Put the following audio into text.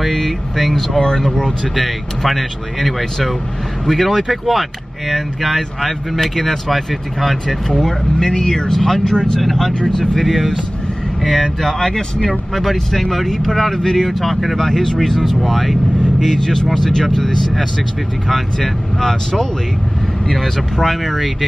Way things are in the world today, financially. Anyway, so we can only pick one. And guys, I've been making S550 content for many years, hundreds and hundreds of videos. And I guess, you know, my buddy Stang Mode, he put out a video talking about his reasons why he just wants to jump to this S650 content solely, you know, as a primary